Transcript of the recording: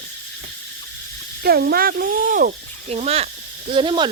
เก่งมากลูก เก่งมากกลืนให้หมด